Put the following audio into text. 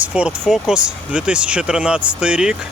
Ford Focus, 2013 рік.